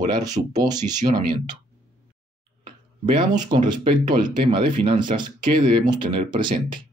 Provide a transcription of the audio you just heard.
Mejorar su posicionamiento. Veamos con respecto al tema de finanzas qué debemos tener presente.